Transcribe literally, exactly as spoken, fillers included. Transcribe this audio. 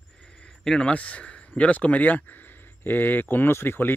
Miren nomás, yo las comería eh, con unos frijolitos.